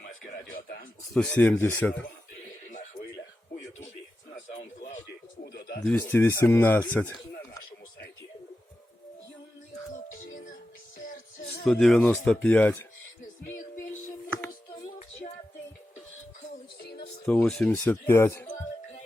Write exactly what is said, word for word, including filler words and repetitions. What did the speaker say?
сто сімдесят. двісті вісімнадцять. сто дев'яносто п'ять. сто вісімдесят п'ять.